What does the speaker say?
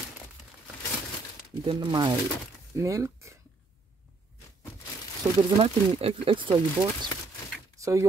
And then my milk. So there's nothing extra you bought. So you